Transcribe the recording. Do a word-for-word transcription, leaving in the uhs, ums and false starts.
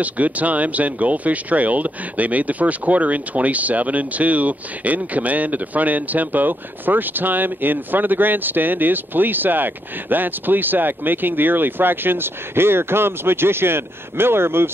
Good Times and Goldfish trailed. They made the first quarter in twenty-seven and two. In command of the front end tempo. First time in front of the grandstand is Plesac. That's Plesac making the early fractions. Here comes Magician. Miller moves.